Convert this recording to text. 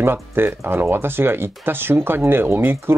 まって、私が行った瞬間にね、オミクロ